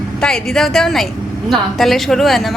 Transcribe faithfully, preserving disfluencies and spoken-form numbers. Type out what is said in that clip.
তাই দিদাও দাও নাই? না। তাহলে সরু হয় না।